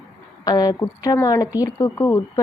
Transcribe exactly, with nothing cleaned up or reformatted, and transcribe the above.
குற்றமான தீர்ப்புக்கு உட்ப.